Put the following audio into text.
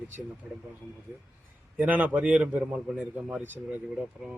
இந்த படம் பார்க்கும்போது. ஏன்னா நான் பரியேறும் பெருமாள் பண்ணியிருக்கேன் மாரி செல்வராஜ் கூட. அப்புறம்.